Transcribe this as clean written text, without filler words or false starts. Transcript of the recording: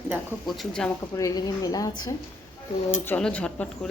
দেখো প্রচুর জামা কাপড় রেলিংয়ে মেলা আছে, তো চলো ঝটপট করে।